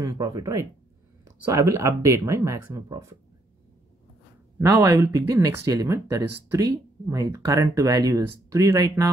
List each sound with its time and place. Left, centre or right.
0.0 s speech: centre
4.6 s speech: centre